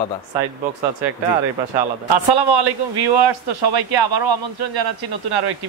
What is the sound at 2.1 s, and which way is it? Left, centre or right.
A man's voice, right.